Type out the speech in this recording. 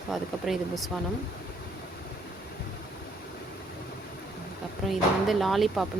So அதுக்கப்புறம் இது புஸ்வானம். அதுக்கப்புறம் இது வந்து லாலிபாப்னு.